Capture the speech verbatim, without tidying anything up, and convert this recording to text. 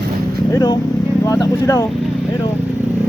Ayun oh, tumatakbo sila oh. Ayun oh.